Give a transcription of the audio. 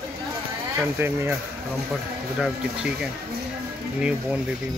Sante mia romper guda kithi kan newborn baby.